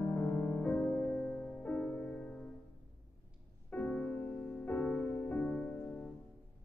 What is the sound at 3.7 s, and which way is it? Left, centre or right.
Music, left.